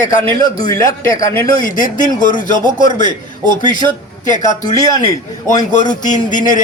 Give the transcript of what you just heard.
টাকা নিল, 2 লাখ টাকা নিল, ঈদের দিন গরু জব করবে, অফিসত টাকা তুলি আনিল, ওই গরু 3 দিনের।